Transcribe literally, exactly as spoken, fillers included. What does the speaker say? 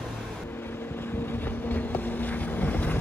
(no speech)